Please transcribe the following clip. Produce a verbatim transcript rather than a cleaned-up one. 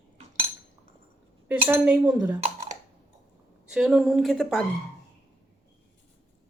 Pressure নেই বন্ধুরা, সেজন্য নুন খেতে পারি।